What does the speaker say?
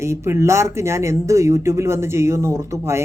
ഈ പിള്ളേർക്ക് ഞാൻ എന്ത് യൂട്യൂബിൽ വന്ന് ചെയ്യുമെന്ന് ഓർത്ത്.